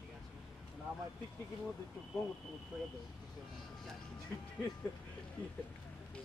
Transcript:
আমার টিকটিকির মধ্যে একটু কম করে দেয়।